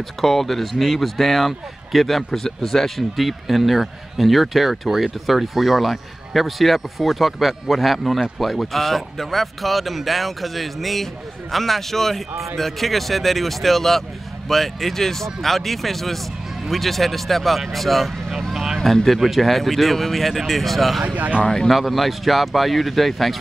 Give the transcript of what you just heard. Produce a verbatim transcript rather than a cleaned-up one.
It's called that his knee was down. Give them possession deep in their in your territory at the thirty-four yard line. You ever see that before? Talk about what happened on that play, what you saw. uh, The ref called him down because of his knee. I'm not sure. The kicker said that he was still up, but it just, our defense was, we just had to step up. So. And did what you had to do. and we did what we had to do. So. All right, another nice job by you today. Thanks.